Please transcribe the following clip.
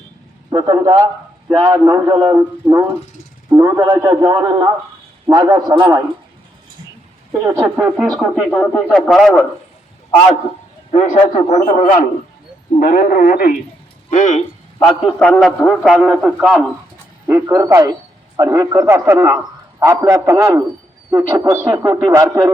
प्रथमतः त्या नौदलाच्या जवानांना माझा सलाम आहे. 133 कोटी जनतेच्या बळावर आज देशाचे पंतप्रधान नरेंद्र मोदी हे पाकिस्तानला धूळ चारण्याचे काम हे करत आहे आणि हे करत असताना आपल्या तमाम 135 कोटी भारतीयांनी.